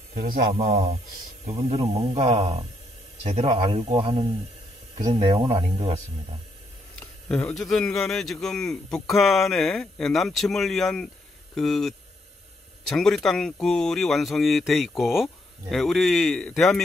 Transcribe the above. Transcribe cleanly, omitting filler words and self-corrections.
그래서 아마 그분들은 뭔가 제대로 알고 하는 그런 내용은 아닌 것 같습니다. 예, 어쨌든 간에 지금 북한의 남침을 위한 그 장거리 땅굴이 완성이 돼 있고, 예. 우리 대한민국.